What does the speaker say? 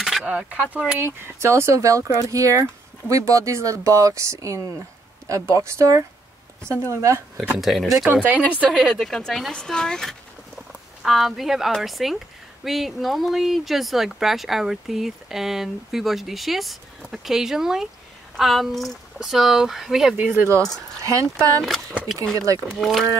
Cutlery. It's also Velcro here. We bought this little box in a box store, something like that. The Container Store. The Container Store, yeah, the Container Store. We have our sink. We normally just like brush our teeth and we wash dishes occasionally. So we have this little hand pump. You can get like water.